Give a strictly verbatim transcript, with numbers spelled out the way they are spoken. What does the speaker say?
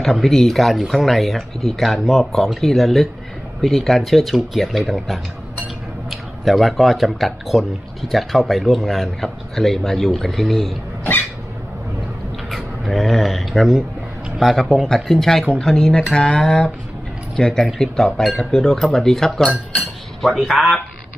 ทำพิธีการอยู่ข้างในฮะพิธีการมอบของที่ระลึกพิธีการเชิดชูเกียรติอะไรต่างๆแต่ว่าก็จำกัดคนที่จะเข้าไปร่วมงานครับก็เลยมาอยู่กันที่นี่ อ่างั้นปลากระพงผัดขึ้นช่ายคงเท่านี้นะครับ เจอกันคลิปต่อไปครับพี่โดครับสวัสดีครับก่อน สวัสดีครับ